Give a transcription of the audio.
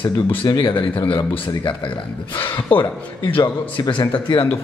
Due bustine piegate all'interno della busta di carta grande. Ora, il gioco si presenta tirando